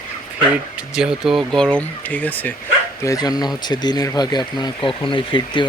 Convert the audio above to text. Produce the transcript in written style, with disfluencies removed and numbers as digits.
Feed যেহেতু গরম, ঠিক আছে, তো এই জন্য হচ্ছে দিনের ভাগে আপনারা কখনোই ফিড দিবেন।